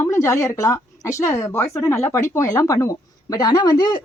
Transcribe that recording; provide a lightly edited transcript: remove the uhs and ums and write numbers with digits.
நம்மளும் ஜாலியாக இருக்கலாம். ஆக்சுவலாக பாய்ஸோட நல்லா படிப்போம், எல்லாம் பண்ணுவோம். பட் ஆனால் வந்து